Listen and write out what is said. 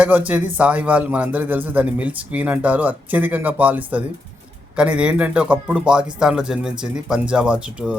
వచ్చేది సాహివాల్, మనందరికీ తెలుసు, దాన్ని మిల్చ్ క్వీన్ అంటారు. అత్యధికంగా పాలిస్తుంది. కానీ ఇది ఏంటంటే ఒకప్పుడు పాకిస్తాన్లో జన్మించింది, పంజాబ్ ఆ చుట్టూ.